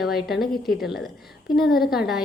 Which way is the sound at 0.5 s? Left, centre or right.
Left.